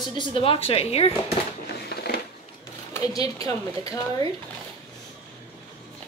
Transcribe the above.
So this is the box right here. It did come with a card.